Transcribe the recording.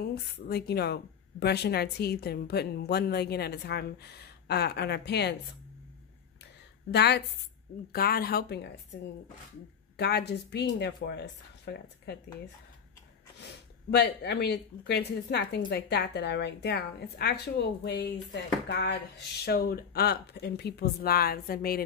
Like, you know, brushing our teeth and putting one leg in at a time on our pants. That's God helping us and God just being there for us. I forgot to cut these. But, I mean, granted, it's not things like that that I write down. It's actual ways that God showed up in people's lives and made an